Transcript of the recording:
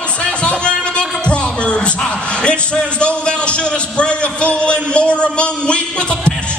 Says over in the book of Proverbs, it says, though thou shouldest bray a fool in mortar among wheat with a pestle.